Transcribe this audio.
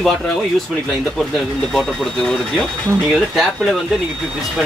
வாட்டராகவும் use பண்ணிக்கலாம். இந்த water பொறுத்த வரைக்கும் நீங்கள் வந்து டேப்பில் வந்து நீங்கள் ஃபிக்ஸ்.